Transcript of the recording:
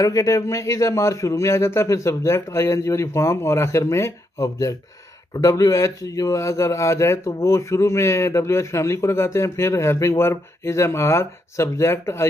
Interrogative में is M R शुरू में आ जाता है, फिर सब्जेक्ट, ING वाली फॉर्म और आखिर में ऑब्जेक्ट। तो WH जो अगर आ जाए तो वो शुरू में WH family को लगाते हैं, फिर helping verb, is, am, are, subject,